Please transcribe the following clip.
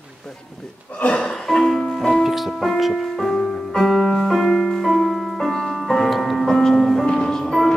Back a bit. It picks the box up. No. Pick up the box on the left hand side.